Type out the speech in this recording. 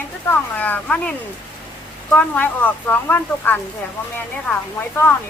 คือต้องมาเน้น ก่อนหวยออก2 วันทุกอันแถบ่แม่นเด้ค่ะหวยซองนี่